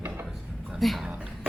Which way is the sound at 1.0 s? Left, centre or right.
Right.